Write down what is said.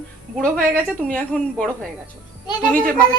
বুড়ো হয়ে গেছে, তুমি এখন বড় হয়ে গেছো। তুমি যে।